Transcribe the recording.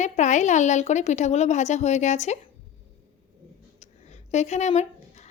প্রায় লাল লাল করে পিঠাগুলো ভাজা হয়ে গেছে। তো এখানে আমার